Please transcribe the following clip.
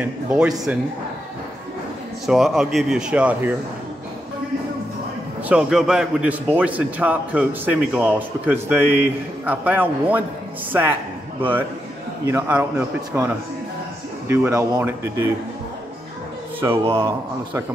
Boyesen. So I'll give you a shot here. So I'll go back with this Boyesen top coat semi-gloss because I found one satin, but you know, I don't know if it's gonna do what I want it to do. So it looks like I'm